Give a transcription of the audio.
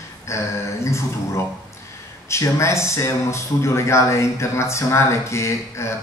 In futuro. CMS è uno studio legale internazionale che